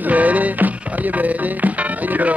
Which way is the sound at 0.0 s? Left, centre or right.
Right.